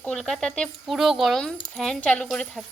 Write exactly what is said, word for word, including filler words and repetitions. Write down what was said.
কলকাতাতে পুরো গরম, ফ্যান চালু করে থাকতে।